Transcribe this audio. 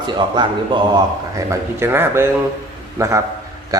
สิออกล่างหรือบ่ออกก็ให้ไปพิจารณาเบิ่งนะครับ